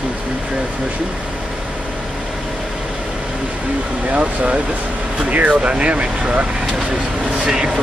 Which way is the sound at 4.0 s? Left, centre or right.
Right.